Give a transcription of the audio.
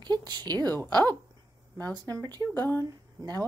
Look at you. Oh, mouse number 2 gone. Now